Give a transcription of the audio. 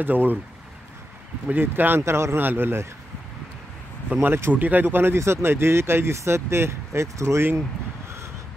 जवळून, म्हणजे इतक्या अंतरावरनं आलेलं आहे. पण मला छोटी काही दुकानं दिसत नाही. जे काही दिसतात ते एक थ्रोईंग.